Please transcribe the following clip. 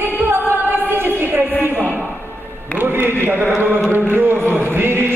Было фантастически красиво. Ну, вы видите, как это было грандиозно, величественно.